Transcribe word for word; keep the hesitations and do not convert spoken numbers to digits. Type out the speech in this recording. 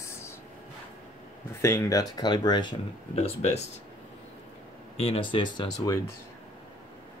The thing that calibration does best, in assistance with.